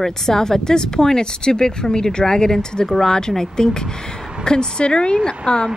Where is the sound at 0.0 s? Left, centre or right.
Centre.